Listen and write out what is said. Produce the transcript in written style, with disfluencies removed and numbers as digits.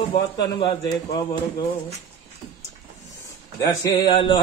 বতন বাজে কবর গো। দেশে আলো।